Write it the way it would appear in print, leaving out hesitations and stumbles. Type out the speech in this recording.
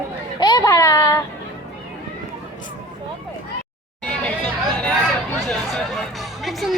ए बाळा, खूप सुंदर.